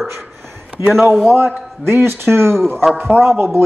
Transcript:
You know what? These two are probably